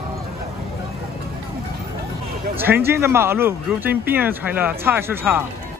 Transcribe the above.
曾经的马路，如今变成了菜市场。